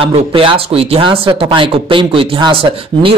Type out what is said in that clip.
हाम्रो प्रयासको इतिहास र तपाईको प्रेमको इतिहास।